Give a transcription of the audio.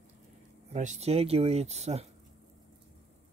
Растягивается.